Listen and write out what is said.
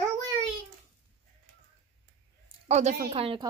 We're wearing All different kind of colors.